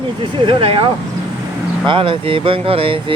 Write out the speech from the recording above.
นี่สิซื้อเท่าไหร่เอา ป้าละสิเบิ่งเท่าใดสิ